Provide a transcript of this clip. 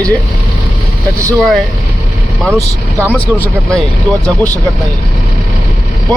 पाहिजे. त्याच्याशिवाय माणूस कामच करू शकत नाही किंवा जगू शकत नाही.